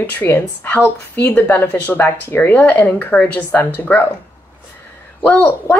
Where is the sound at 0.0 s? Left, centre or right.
Left.